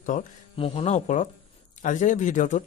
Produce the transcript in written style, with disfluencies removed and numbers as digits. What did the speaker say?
মোহনৰ ওপৰত। আজিৰ এই ভিডিঅ'টোত।